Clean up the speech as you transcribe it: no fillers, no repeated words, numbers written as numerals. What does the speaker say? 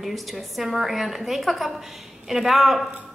Reduced to a simmer, and they cook up in about